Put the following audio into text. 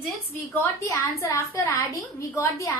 Digits, we got the answer after adding, we got the